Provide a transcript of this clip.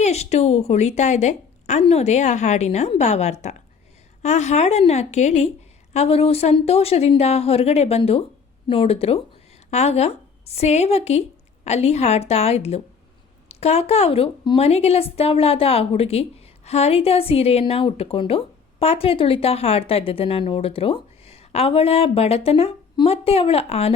ಎಷ್ಟು ಹೊಳಿತಾ ಇದೆ ಅನ್ನೋದೇ ಆ ಹಾಡಿನ ಭಾವಾರ್ಥ. ಆ ಹಾಡನ್ನು ಕೇಳಿ ಅವರು ಸಂತೋಷದಿಂದ ಹೊರಗಡೆ ಬಂದು ನೋಡಿದ್ರು. ಆಗ ಸೇವಕಿ ಅಲ್ಲಿ ಹಾಡ್ತಾ ಇದ್ಲು. ಕಾಕ ಅವರು ಮನೆಗೆಲಸದವಳಾದ ಆ ಹುಡುಗಿ ಹರಿದ ಸೀರೆಯನ್ನು ಉಟ್ಟುಕೊಂಡು ಪಾತ್ರೆ ತುಳಿತಾ ಹಾಡ್ತಾ ಇದ್ದದನ್ನು ನೋಡಿದ್ರು. ಅವಳ ಬಡತನ ಮತ್ತು ಅವಳ ಆನಂದ.